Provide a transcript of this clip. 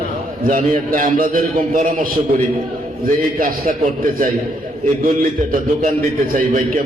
যে আমি একটা, আমরা যেরকম পরামর্শ করি যে এই কাজটা করতে চাই, এই গল্লিতে একটা দোকান দিতে চাই, ভাই।